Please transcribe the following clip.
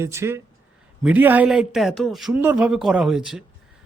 Media হাইলাইটটা এত সুন্দরভাবে করা হয়েছে।